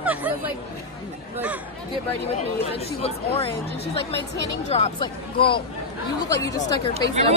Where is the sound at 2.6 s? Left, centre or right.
Centre.